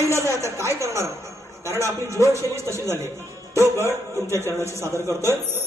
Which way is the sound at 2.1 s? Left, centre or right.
Right.